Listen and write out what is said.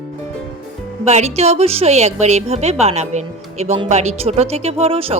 বাড়িতে অবশ্যই একবার এভাবে বানাবেন এবং বাড়ির ছোট থেকে বড়।